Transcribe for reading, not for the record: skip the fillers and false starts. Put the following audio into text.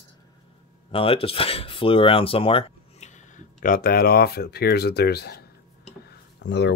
Oh, it just flew around somewhere. Got that off. It appears that there's another